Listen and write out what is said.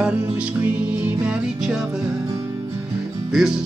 Why do we scream at each other? This is